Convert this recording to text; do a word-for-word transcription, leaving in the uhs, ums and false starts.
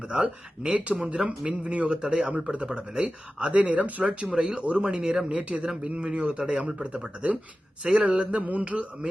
என்பதால் நேற்று முன்தினம் மின் விநியோக தடை அமல்படுத்தப்படவில்லை. அதே நேரம் சுழற்சி முறையில் ஒரு மணி நேரம் நேற்றைய தினம் மின் விநியோக தடை அமல்படுத்தப்பட்டது. செயலிழந்த மூன்று.